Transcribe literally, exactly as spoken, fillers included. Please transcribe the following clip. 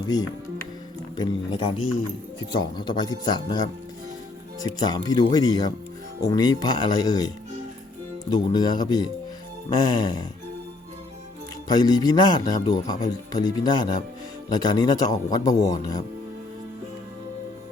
พี่ เป็นรายการที่ สิบสอง ครับต่อไป สิบสาม นะครับ สิบสาม พี่ดูให้ดีครับ องค์นี้พระอะไรเอ่ย ดูเนื้อครับพี่ แม่ ไพลีพินาศนะครับ ดูพระไพลีพินาศนะครับ รายการนี้น่าจะออกวัดบวรนะครับ